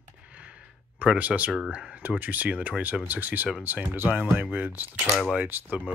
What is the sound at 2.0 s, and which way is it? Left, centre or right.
Speech, right.